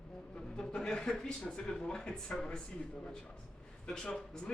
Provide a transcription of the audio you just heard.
Тобто географічно це відбувається в Росії того часу. Так що.